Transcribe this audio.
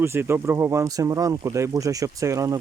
Друзі, доброго вам всім ранку. Дай Боже, щоб цей ранок.